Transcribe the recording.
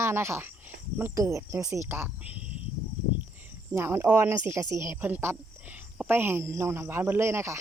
นะคะ มันเกิดจั่งซี้กะ หญ้าอ่อนๆ จั่งซี้กะสิให้เพิ่นตัดเอาไปให้น้องน้ำหวานเบิดเลยนะคะ